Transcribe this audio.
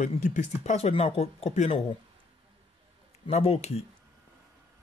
Nti paste password na akɔ copy no wɔ hɔ na bɔ okay.